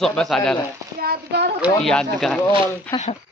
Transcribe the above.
वापस आ जा रहा है। यादगार।